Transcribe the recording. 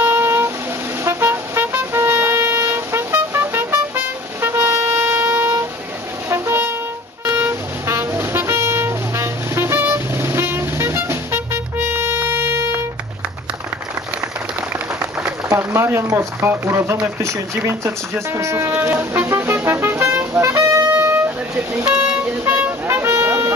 Pan Marian Moskwa, urodzony w 1936.